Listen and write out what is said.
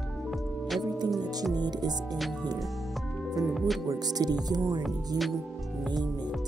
Everything that you need is in here. From the woodworks to the yarn, you name it.